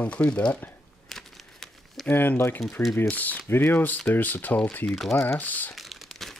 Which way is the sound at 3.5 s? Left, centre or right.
Left.